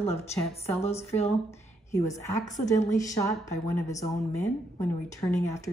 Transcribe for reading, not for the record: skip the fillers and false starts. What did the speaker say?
Of Chancellorsville. He was accidentally shot by one of his own men when returning after